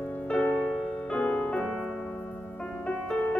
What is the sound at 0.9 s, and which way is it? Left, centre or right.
Music, centre.